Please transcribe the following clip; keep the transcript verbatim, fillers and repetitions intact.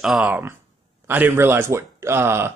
Um, I didn't realize what uh,